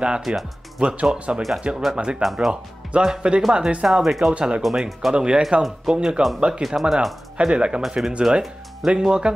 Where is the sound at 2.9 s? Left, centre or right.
Right.